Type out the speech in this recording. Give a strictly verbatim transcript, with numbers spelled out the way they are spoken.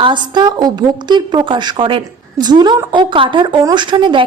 আস্থা ও ভক্তির প্রকাশ করেন। ঝুলন ও কাটার অনুষ্ঠানে।